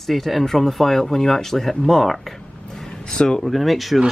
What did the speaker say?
Data in from the file when you actually hit mark. So we're going to make sure there's